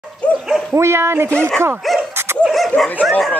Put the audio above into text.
O ja, ne dico.